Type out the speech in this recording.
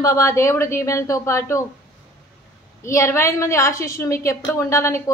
బాబా దేవుడి దీవెనలతో పాటు ఈ 65 మంది ఆశీస్సులు మీకు ఎప్పుడు ఉండాలని.